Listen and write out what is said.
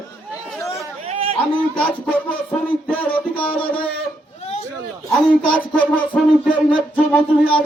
আমি কাজ করব শ্রমিকদের অধিকার আদায়ের, আমি কাজ করব শ্রমিকদের ন্যায্য মজুরি।